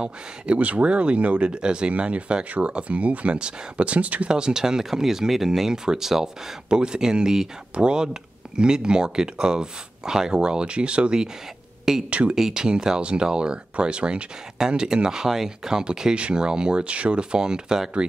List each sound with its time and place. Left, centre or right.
0.0 s speech: right
4.3 s speech: centre
6.7 s speech: right
12.4 s speech: centre